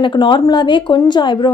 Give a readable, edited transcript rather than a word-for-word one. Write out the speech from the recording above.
எனக்கு நார்மலாகவே கொஞ்சம் ஐப்ரோ.